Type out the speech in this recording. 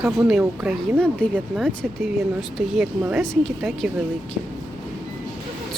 Кавуни Україна 19,90. Є як малесенькі, так і великі.